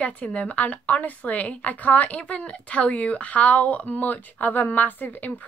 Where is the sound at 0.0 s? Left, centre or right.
Left.